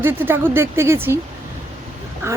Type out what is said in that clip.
ঠাকুর দেখতে গেছি। আর।